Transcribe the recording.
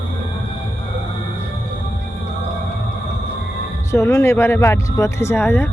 চলুন এবারে বাড়ির পথে যাওয়া যাক।